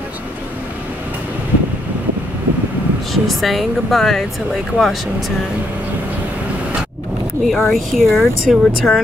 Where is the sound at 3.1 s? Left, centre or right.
Centre.